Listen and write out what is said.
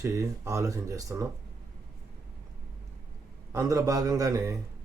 ఆలోచన చేస్తున్నాం. అందులో భాగంగానే.